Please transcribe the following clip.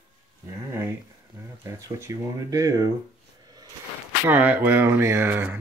All right, well, if that's what you want to do. All right, well, let me